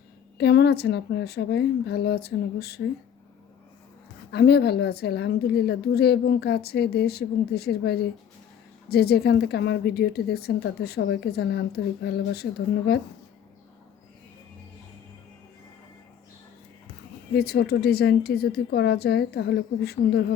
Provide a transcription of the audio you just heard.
কেমন আছেন আপনারা সবাই? ভালো আছেন অবশ্যই। আমিও ভালো আছি আলহামদুলিল্লাহ। দূরে এবং কাছে, দেশ এবং দেশের বাইরে যে যেখান থেকে আমার ভিডিওটি দেখছেন তাদের সবাইকে জানাই আন্তরিক ভালোবাসা, ধন্যবাদ। এই ছোট ডিজাইনটি যদি করা যায় তাহলে খুবই সুন্দর হবে।